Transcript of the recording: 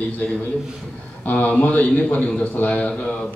देखिसकेँ मैले। म त हिँड्नै पर्ने हुन्छ जस्तो लाग्यो र।